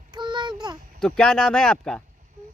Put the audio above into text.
तो क्या नाम है आपका?